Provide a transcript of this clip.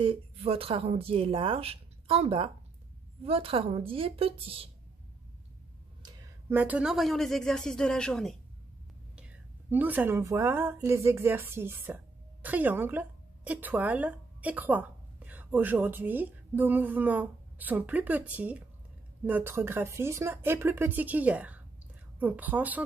Votre arrondi est large, en bas, votre arrondi est petit. Maintenant, voyons les exercices de la journée. Nous allons voir les exercices triangle, étoile et croix. Aujourd'hui, nos mouvements sont plus petits, notre graphisme est plus petit qu'hier. On prend son